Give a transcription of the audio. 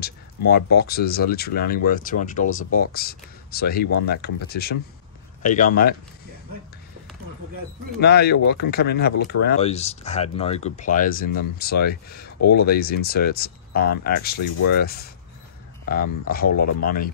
My boxes are literally only worth $200 a box. So he won that competition. How you going, mate? Yeah, mate. No, you're welcome. Come in and have a look around. Those had no good players in them, so all of these inserts aren't actually worth a whole lot of money.